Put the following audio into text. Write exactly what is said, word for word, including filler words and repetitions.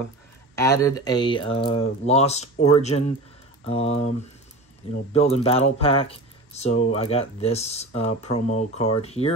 Added a uh, Lost Origin, um, you know, build and battle pack. So I got this uh, promo card here.